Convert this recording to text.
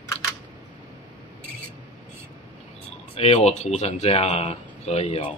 哎，我涂成这样啊，可以哦。